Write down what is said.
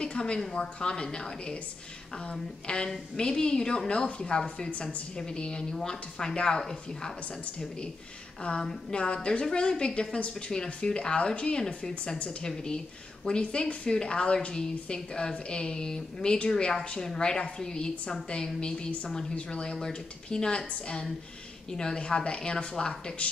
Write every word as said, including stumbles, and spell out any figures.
Becoming more common nowadays. Um, and maybe you don't know if you have a food sensitivity and you want to find out if you have a sensitivity. Um, now, there's a really big difference between a food allergy and a food sensitivity. When you think food allergy, you think of a major reaction right after you eat something, maybe someone who's really allergic to peanuts and you know, they have that anaphylactic